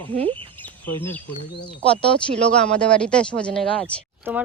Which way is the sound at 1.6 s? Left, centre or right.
Centre.